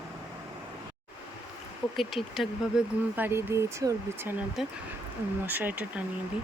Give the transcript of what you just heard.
ওকে ঠিকঠাকভাবে ঘুম পাড়িয়ে দিয়েছি, ওর বিছানাতে মশারিটা টানিয়ে দিই।